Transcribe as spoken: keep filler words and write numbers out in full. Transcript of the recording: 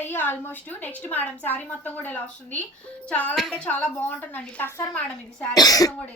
Almost. Next madam, sari మొత్తం కూడా ఇలా వస్తుంది. చాలా అంటే చాలా బాగుంటుందండి. టస్సర్ మేడం ఇది. శారీ మొత్తం కూడా.